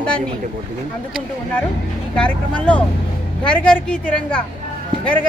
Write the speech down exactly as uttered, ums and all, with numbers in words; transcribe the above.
అందుకుంటూ ఉన్నారు. ఈ కార్యక్రమంలో ఘర్ ఘర్కి తిరంగా ఘర్.